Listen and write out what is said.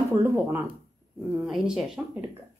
Full പോകണം. അതിന് ശേഷം എടുക്കുക.